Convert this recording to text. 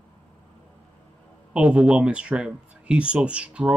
Overwhelming strength. He's so strong.